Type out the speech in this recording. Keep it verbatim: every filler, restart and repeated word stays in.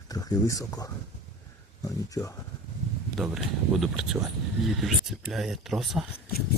Трохи високо, але нічого. Добре, буду працювати. Дід вже цепляє троса.